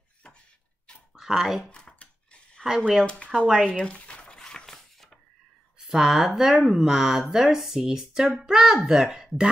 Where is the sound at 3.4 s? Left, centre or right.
Centre.